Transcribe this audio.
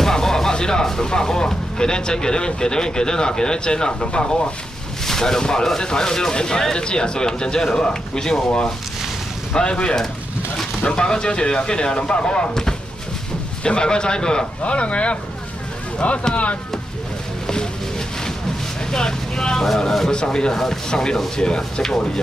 200块啊，拍死啦，200块啊，给点煎，给点给点给点啊，给点煎啊，200块啊，来200了，这台这拢免菜，这正烧盐煎这落啊，规张予我，拍几个？200块少一个啊，紧来啊，200块啊，200块再一个啊。来两个啊，来三个。来啊来，我送你啊，送你两只啊，这个你。